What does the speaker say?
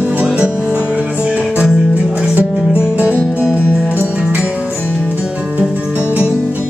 Voll.